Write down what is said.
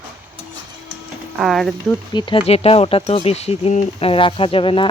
আর দুধ পিঠা যেটা, ওটা তো বেশি দিন রাখা যাবে না।